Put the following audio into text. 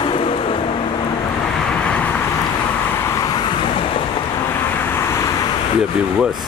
It'll be worse.